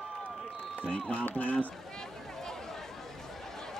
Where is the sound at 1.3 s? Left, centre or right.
Left.